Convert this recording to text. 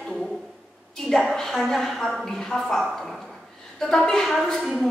Itu tidak hanya harus dihafal, teman-teman, tetapi harus.